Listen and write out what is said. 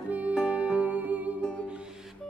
Be.